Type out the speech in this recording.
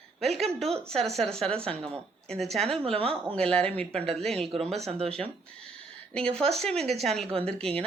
Welcome to Sara Sara Sara Sangamam. இந்த channel மூலமாக உங்கள் எல்லாரையும் மீட் பண்ணுறதுல எங்களுக்கு ரொம்ப சந்தோஷம். நீங்கள் ஃபர்ஸ்ட் டைம் எங்கள் சேனலுக்கு வந்திருக்கீங்கன்னா